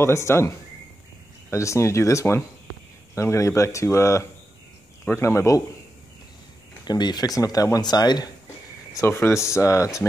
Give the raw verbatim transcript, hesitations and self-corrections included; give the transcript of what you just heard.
Oh, that's done. I just need to do this one. Then I'm gonna get back to uh, working on my boat. Gonna be fixing up that one side. So for this uh, to make